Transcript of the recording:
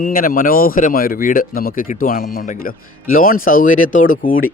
ഇങ്ങനെ മനോഹരമായൊരു വീട് നമുക്ക് കിട്ടുവാണെന്നുണ്ടെങ്കിലോ, ലോൺ സൗകര്യത്തോടു കൂടി.